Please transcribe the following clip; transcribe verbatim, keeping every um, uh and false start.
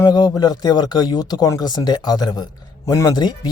മികവ് പുലർത്തിയവർക്ക് യൂത്ത് കോൺഗ്രസിന്റെ ആദരവ്. മുൻമന്ത്രി വി.